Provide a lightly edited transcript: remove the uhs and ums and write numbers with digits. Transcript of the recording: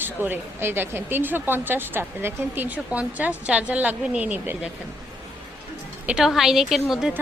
করে। এই দেখেন 350 টাকা, দেখেন 350, যার যার লাগবে নিয়ে নিবে। দেখেন এটাও হাইনেকের মধ্যে।